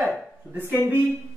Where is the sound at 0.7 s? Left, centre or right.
Right.